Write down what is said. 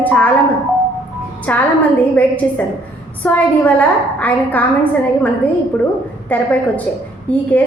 చాలామంది వెయిట్ చేశారు. సో ఆయన ఇవాళ ఆయన కామెంట్స్ అనేవి మనకి ఇప్పుడు తెరపైకి వచ్చాయి. ఈ కేసు.